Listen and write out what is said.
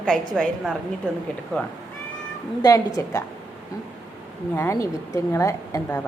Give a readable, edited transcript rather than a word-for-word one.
കഴിച്ച് വയറ് നിറഞ്ഞിട്ടൊന്ന് കിടക്കുവാണ്. എന്താണ്ട് ചെക്ക. ഞാൻ ഇവിറ്റങ്ങളെ എന്താ.